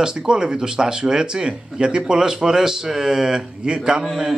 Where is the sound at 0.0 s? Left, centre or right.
Centre.